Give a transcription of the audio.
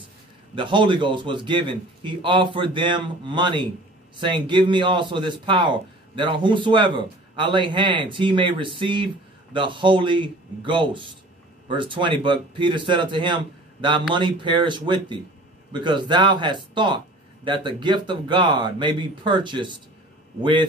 The Holy Ghost was given. He offered them money, saying, give me also this power, that on whomsoever I lay hands, he may receive the Holy Ghost. Verse 20, but Peter said unto him, thy money perish with thee, because thou hast thought that the gift of God may be purchased with